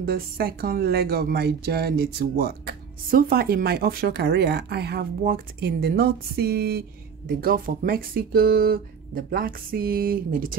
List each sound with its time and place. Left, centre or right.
0.0 s speech: right